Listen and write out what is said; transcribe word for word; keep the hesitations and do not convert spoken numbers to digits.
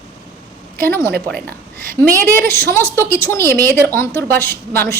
কেন মনে পড়ে না? মেয়েদের সমস্ত কিছু নিয়ে মেয়েদের অন্তর্বাস মানুষ।